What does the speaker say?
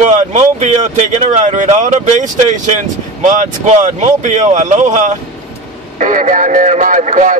Squad Mobile taking a ride with all the base stations. Mod Squad Mobile, aloha. See you down there, Mod Squad.